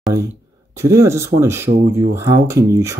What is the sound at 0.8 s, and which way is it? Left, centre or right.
Speech, centre.